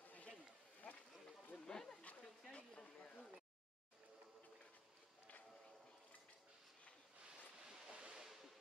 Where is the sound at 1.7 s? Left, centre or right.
Centre.